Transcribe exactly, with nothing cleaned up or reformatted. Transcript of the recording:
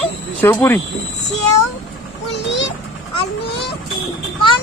शेवपुरी. शेव pulley आणि.